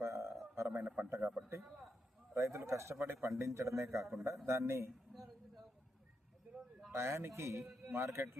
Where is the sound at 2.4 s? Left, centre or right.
Right.